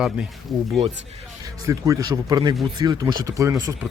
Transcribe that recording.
У блоці. Слідкуйте, щоб опорник був цілий, тому що тепловий насос.